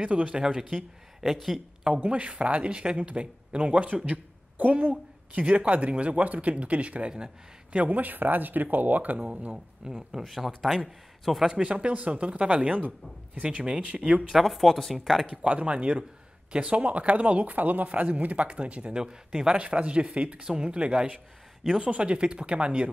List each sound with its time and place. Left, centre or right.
0.0 s speech: right
0.4 s speech: centre
0.7 s speech: centre
2.0 s speech: right
7.7 s speech: right
9.8 s speech: centre
10.2 s speech: centre
11.7 s speech: right
14.3 s speech: centre
15.4 s speech: right